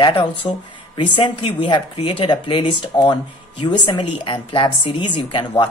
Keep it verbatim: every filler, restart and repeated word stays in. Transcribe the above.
That also. Recently we have created a playlist on U S M L E and PLAB series. You can watch.